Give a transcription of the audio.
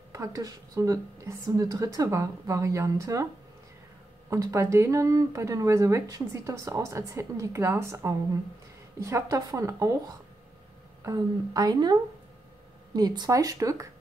Praktisch so eine, ist so eine dritte Variante. Und bei denen, bei den Resurrection sieht das so aus, als hätten die Glasaugen. Ich habe davon auch zwei Stück.